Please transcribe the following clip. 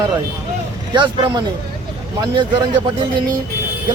आहे. त्याचप्रमाणे मान्य जरांगे पाटील यांनी.